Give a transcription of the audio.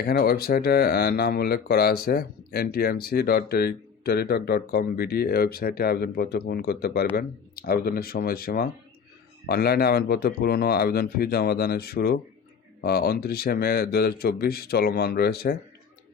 এখানে ওয়েবসাইটে নাম উল্লেখ করা আছে ntmc.teletalk.com.bd। এই ওয়েবসাইটে আবেদনপত্র পূরণ করতে পারবেন। আবেদনের সময়সীমা: অনলাইনে আবেদনপত্র পূরণ ও আবেদন ফি জমাদানের শুরু 29শে মে 2024 চলমান রয়েছে।